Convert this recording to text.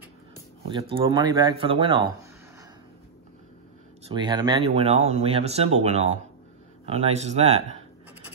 We get the little money bag for the win-all. So we had a manual win-all and we have a symbol win-all. How nice is that?